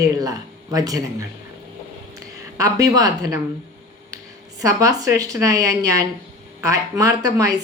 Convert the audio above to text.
വചനങ്ങൾ. അഭിവാദനം. സഭാശ്രേഷ്ഠനായ ഞാൻ ആത്മാർത്ഥമായി.